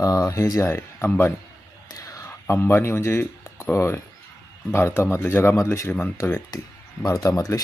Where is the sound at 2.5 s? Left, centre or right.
Left.